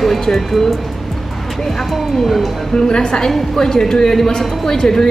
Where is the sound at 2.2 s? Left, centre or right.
Centre.